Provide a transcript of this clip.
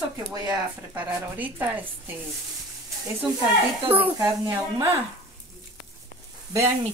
Que voy a preparar ahorita, es un caldito de carne ahumada. Vean mi